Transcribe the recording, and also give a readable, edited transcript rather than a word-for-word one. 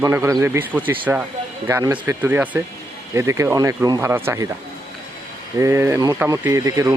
মনে করেন যে 20-25টা গার্মেন্টস ফ্যাক্টরি আছে, এদিকে অনেক রুম ভাড়ার চাহিদা। মোটামুটি এদিকে রুম।